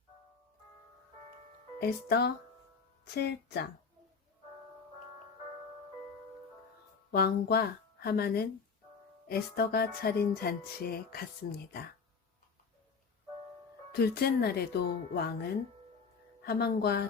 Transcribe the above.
에스더 7장. 왕과 하만은 에스더가 차린 잔치에 갔습니다. 둘째 날에도 왕은 하만과